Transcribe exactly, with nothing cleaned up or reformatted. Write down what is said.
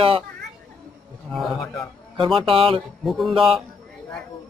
Karmatand, Mukunda.